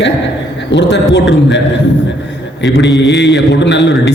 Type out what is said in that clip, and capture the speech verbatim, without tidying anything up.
ஒருத்தர் போட்டிருந்தார், இப்படி ஏஐ போட்டு நல்ல ஒரு.